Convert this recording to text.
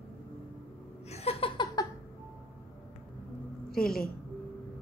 Really?